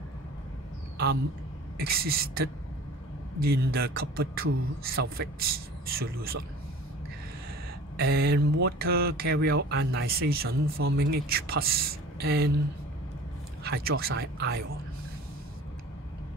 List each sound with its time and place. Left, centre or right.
1.8 s speech: right
8.0 s speech: right
13.7 s speech: right